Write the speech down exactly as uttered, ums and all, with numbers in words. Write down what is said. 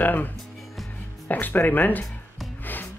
Um, experiment.